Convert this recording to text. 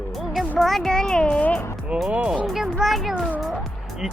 In the border. 어. In the border. 이.